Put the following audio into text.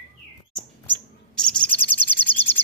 (no speech)